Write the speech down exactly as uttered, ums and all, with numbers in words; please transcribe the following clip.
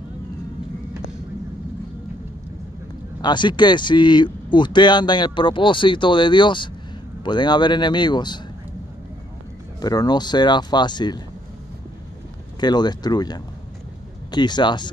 Así que si usted anda en el propósito de Dios, pueden haber enemigos, pero no será fácil que lo destruyan. Quizás.